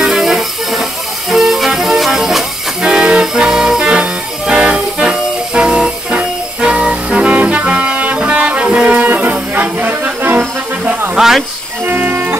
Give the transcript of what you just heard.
Heinz.